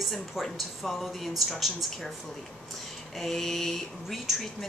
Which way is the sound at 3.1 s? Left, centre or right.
Centre.